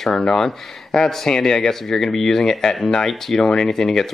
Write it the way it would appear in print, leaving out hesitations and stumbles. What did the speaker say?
Turned on. That's handy, I guess, if you're going to be using it at night. You don't want anything to get